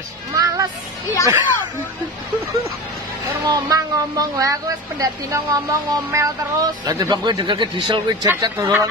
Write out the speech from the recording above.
Males. Iya. Ngomong-ngomong wae aku wis pendak dina ngomong ngomel terus. Lah timbang kowe dengerke diesel kuwi cecet.